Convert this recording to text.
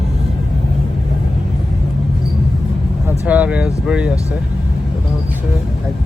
তাছাড়া রাসবেরি আছে, এটা হচ্ছে।